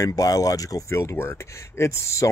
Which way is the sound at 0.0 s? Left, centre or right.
Left.